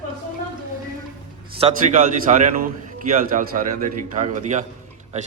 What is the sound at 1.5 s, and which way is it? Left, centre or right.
A man's voice, centre.